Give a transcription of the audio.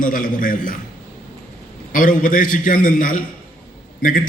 തലമുറയല്ല. അവരെ ഉപദേശിക്കാൻ നിന്നാൽ നെഗറ്റീവ്.